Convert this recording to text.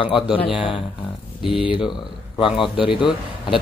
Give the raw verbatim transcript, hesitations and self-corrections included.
Outdoornya. Nah, di ruang outdoor itu ada.